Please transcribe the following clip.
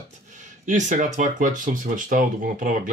И сега това, което съм си мечтал да го направя.